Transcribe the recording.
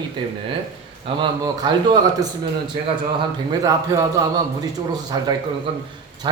때문에 아마 뭐 갈도와 같았으면은 제가 저 한 100m 앞에 와도 아마 물이 쫄아서 잘 잘 거는 건.